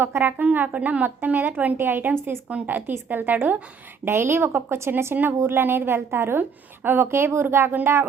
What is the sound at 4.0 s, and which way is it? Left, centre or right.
A woman's voice, right.